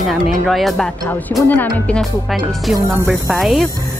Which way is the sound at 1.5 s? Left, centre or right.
Left.